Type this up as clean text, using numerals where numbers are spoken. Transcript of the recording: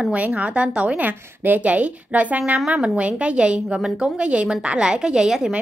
Mình nguyện họ tên tuổi nè, địa chỉ, rồi sang năm á mình nguyện cái gì, rồi mình cúng cái gì, mình tả lễ cái gì á thì mấy.